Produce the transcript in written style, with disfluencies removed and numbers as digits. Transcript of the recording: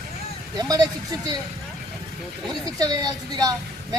ఎంబడే శిక్షించి ఉరి శిక్ష వేయాల్సిందిగా.